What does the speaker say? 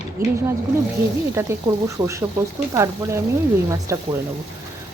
ইলিশ মাছগুলো ভেজে এটাতে করবো সর্ষে পোস্ত, তারপরে আমি ওই রুই মাছটা করে নেবো।